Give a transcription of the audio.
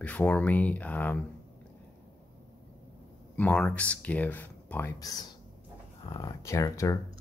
Before me, marks give pipes character.